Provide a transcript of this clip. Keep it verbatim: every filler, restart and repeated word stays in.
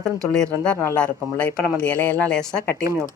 துளிர் இருந்தால் நல்லா இருக்கும்ல. இப்போ நம்ம அந்த இலையெல்லாம் லேசாக கட்டி.